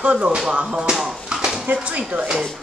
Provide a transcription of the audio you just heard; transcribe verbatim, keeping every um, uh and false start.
阁落大雨吼，彼水就会。